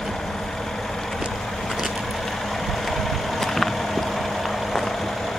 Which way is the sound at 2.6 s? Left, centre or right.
Centre.